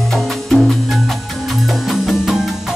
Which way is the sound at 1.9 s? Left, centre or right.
Centre.